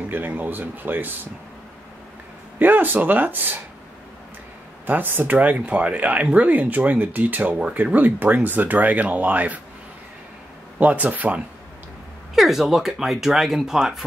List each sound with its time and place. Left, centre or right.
0.0 s speech: right
2.6 s speech: right
4.8 s speech: right
10.8 s speech: centre
12.4 s speech: centre